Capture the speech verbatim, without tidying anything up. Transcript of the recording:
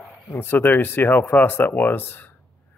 And so there you see how fast that was.